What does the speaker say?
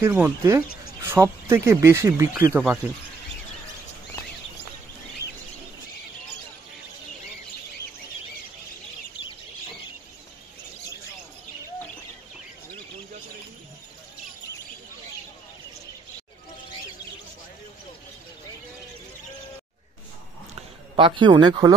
মধ্যে সব থেকে বেশি বিক্রিত পাখি। পাখি অনেক হলো।